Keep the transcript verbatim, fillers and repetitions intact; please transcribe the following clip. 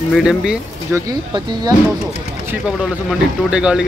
Medium भी है जो कि पच्चीस हज़ार नौ सौ। अच्छी पकड़ो लहसुन मंडी टोडे गाड़ी।